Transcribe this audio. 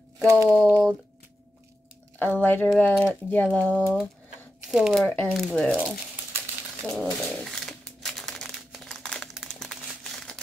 Gold, a lighter red, yellow, silver, and blue. So there's.